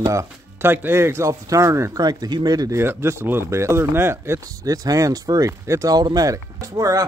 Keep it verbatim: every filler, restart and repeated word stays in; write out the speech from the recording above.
Uh, take the eggs off the turner and crank the humidity up just a little bit. Other than that, it's, it's hands-free. It's automatic. That's where I